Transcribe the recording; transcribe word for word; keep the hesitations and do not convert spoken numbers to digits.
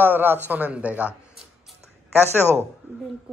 रात सोने नहीं देगा। कैसे हो? बिल्कुल।